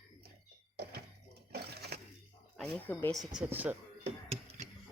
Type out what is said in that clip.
อันนี้คือ basic สุดๆ